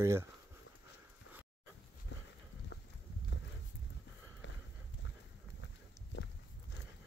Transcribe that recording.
Area.